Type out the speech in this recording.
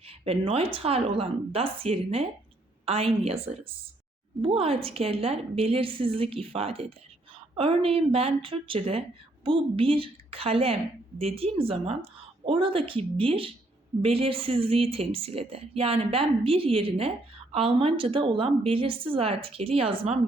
Ve neutral olan das yerine ein yazarız. Bu artikeller belirsizlik ifade eder. Örneğin ben Türkçe'de bu bir kalem dediğim zaman oradaki bir belirsizliği temsil eder. Yani ben bir yerine Almanca'da olan belirsiz artikeli yazmam.